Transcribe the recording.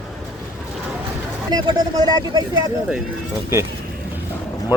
കൊണ്ടുവന്ന് മുതലാക്കി പൈസയാക്കും. ഓക്കെ. നമ്മൾ.